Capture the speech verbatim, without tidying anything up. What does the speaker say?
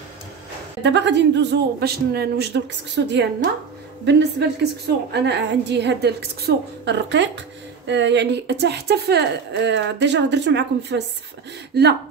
دابا غادي ندوزو باش نوجدوا الكسكسو ديالنا. بالنسبة للكسكسو أنا عندي هذا الكسكسو الرقيق، آه يعني حتى حتى في آه déjà هضرتو معكم في السف... لا.